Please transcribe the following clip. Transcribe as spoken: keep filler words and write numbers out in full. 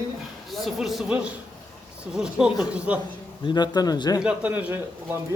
sıfır sıfır sıfır on dokuzdan Milattan önce. Milattan önce olan bir.